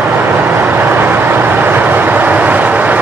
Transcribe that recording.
(no speech)